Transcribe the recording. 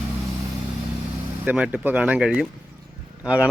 കൃത്യമായിട്ട് ഇപ്പോൾ കാണാൻ കഴിയും. ആ കാണുന്ന.